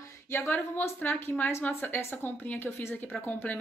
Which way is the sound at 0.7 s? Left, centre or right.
Left.